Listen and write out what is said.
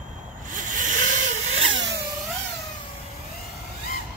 (no speech)